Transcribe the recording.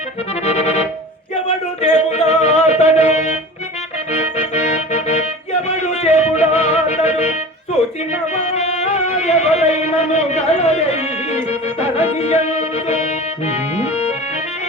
ఎవడు దేవుడాతడు, ఎవడు దేవుడాతడు, చూచిన వారెవరైనను గలరై ధరణియందు.